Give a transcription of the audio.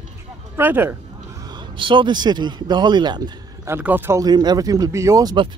Right there. Saw the city, the Holy Land. And God told him everything will be yours, but